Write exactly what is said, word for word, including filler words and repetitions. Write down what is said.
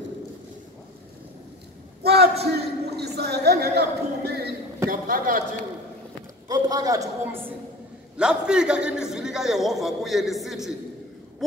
Kwathi uIsaya engekaphumi ngaphakathi kophakathi umzi, lafika ilizwi likaYehova kuye lisithi.